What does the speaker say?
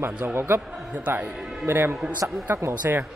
Bản dầu cao cấp hiện tại bên em cũng sẵn các màu xe.